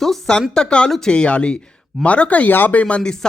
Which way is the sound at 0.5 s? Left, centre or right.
Left.